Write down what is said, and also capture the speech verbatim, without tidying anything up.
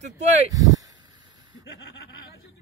To the plate.